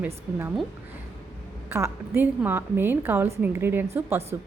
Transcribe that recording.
వేసుకుందాము. దీనికి మెయిన్ కావాల్సిన ఇంగ్రీడియంట్స్ పసుపు.